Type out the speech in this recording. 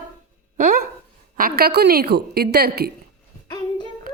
ఆ? అక్కకు నీకు ఇద్దరికి. ఎందుకు?